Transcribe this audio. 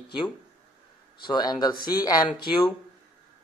Q. So angle CMQ.